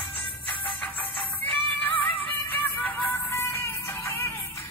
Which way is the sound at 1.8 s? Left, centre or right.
Left.